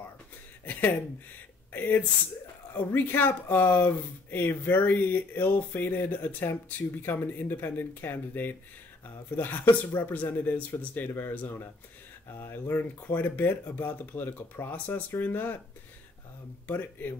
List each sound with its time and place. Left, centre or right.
0.7 s speech: left
16.6 s speech: left